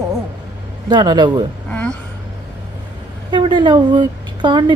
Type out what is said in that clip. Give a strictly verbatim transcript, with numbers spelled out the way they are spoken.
ഇതാണോ ലവ്? എവിടെ ലവ്? കാണില്ല.